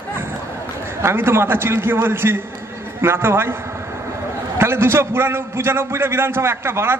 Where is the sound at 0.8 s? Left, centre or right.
Right.